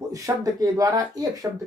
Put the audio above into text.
शब्द के द्वारा, एक शब्द।